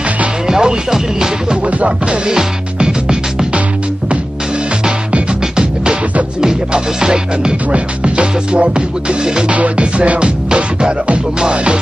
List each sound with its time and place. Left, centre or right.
0.5 s music: right
0.9 s speech: centre
2.2 s music: right
6.7 s music: right
7.7 s music: right
9.5 s music: right
10.2 s music: right